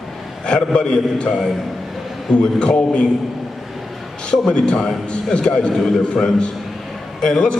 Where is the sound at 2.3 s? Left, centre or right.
Left.